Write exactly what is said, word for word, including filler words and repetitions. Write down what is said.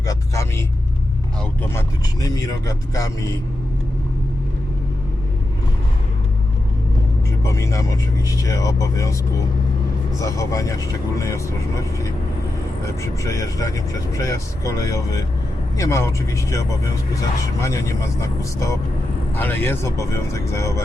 Rogatkami, automatycznymi rogatkami. Przypominam oczywiście o obowiązku zachowania szczególnej ostrożności przy przejeżdżaniu przez przejazd kolejowy. Nie ma oczywiście obowiązku zatrzymania, nie ma znaku stop, ale jest obowiązek zachowania.